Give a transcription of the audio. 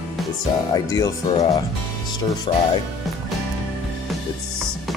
It's ideal for a stir fry. It's